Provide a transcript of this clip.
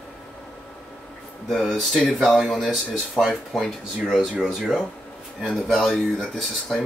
The stated value on this is 5.000, and the value that this is claiming